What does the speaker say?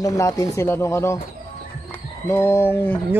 Natin sila nung ano, nung